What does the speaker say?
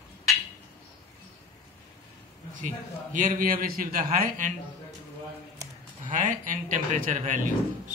See, here we have received the high and temperature value.